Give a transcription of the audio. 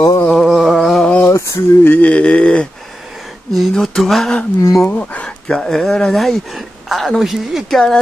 水。二度とはもう帰らない。あの日から。